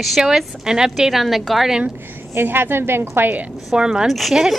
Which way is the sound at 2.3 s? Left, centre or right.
Right.